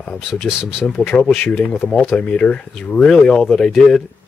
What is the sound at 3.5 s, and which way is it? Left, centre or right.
Speech, centre.